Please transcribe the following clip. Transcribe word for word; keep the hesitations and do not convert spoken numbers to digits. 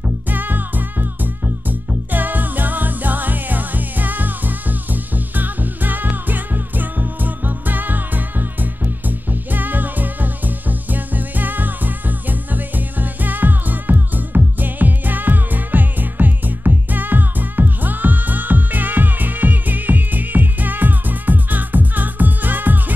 No, no, no, yeah. I'm looking through my mind. You never even, you never even, you never even, ooh, ooh, yeah, yeah, baby. Oh, me, I'm looking.